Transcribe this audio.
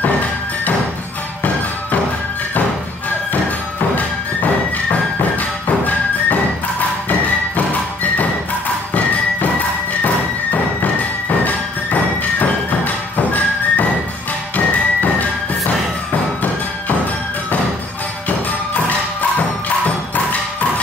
(no speech)